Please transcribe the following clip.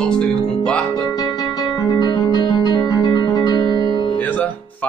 Sol sustenido com quarta. Beleza? Fá.